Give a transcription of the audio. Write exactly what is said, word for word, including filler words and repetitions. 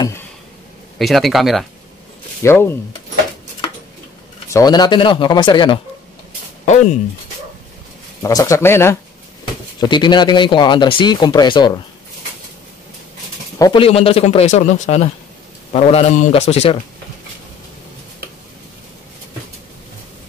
Ayusin natin camera. Yun. So, on na natin, ano, mga kamaster, yan, oh. On. Nakasaksak na yan, ha. So, titingnan natin ngayon kung aandar si compressor. Hopefully, umandar si compressor, no? Sana. Para wala nang gasto si sir.